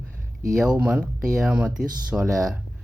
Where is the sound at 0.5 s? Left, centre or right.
Centre.